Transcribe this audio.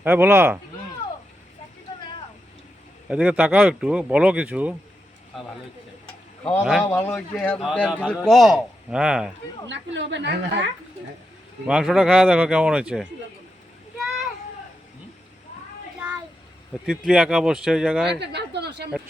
হ্যাঁ বলো, এদিকে তাকাও একটু, বলো কিছু। খাওয়া দাওয়া ভালো হয়েছে, কিছু কও। হ্যাঁ, মাংসটা খাওয়া দেখো কেমন হয়েছে। তিতলি আঁকা বসছে ওই জায়গায়।